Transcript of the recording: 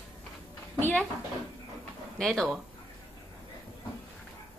咪咧？你喺度啊？